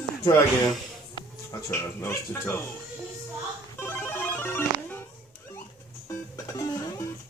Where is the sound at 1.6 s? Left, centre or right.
Left.